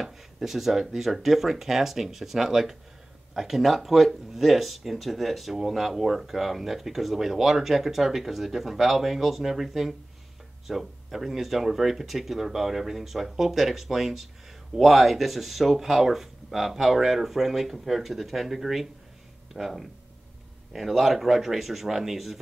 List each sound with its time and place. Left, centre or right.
0.0 s speech: centre